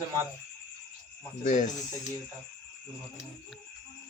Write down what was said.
মাছের সাথে বেশ। মিশে গিয়ে এটা দুর্ঘটনা হয়েছে।